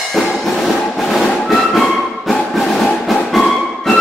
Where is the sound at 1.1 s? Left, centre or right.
Centre.